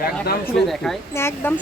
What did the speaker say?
একদম খুলে দেখাই। একদম।